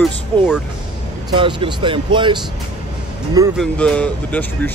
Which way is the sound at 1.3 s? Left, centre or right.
Centre.